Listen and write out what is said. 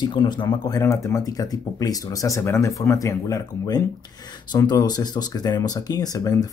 Iconos nada más cogerán la temática tipo Play Store, o sea, se verán de forma triangular, como ven. Son todos estos que tenemos aquí, se ven de